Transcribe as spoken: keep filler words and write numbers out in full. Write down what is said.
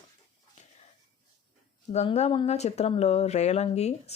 గంగామంగ చిత్రంలో రేలంగి.